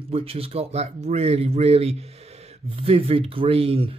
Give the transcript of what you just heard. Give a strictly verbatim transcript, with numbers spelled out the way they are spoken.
which has got that really, really vivid green.